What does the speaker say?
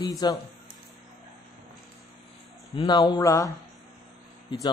第一张，劳拉，一张。